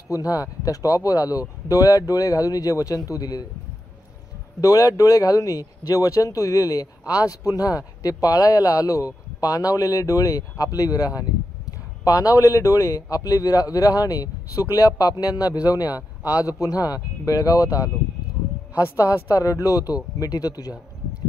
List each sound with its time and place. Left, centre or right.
0.1 s speech: left
4.6 s speech: left